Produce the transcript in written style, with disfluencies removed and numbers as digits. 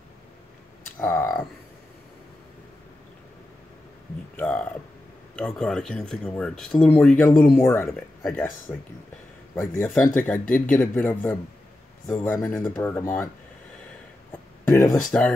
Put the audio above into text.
Oh God, I can't even think of the word. Just a little more. You get a little more out of it, I guess. Like the Authentic, I did get a bit of the lemon and the bergamot, a bit of the star.